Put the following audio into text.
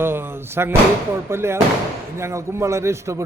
സംഗതി കുഴപ്പമില്ല, ഞങ്ങൾക്കും വളരെ ഇഷ്ടപ്പെട്ടു.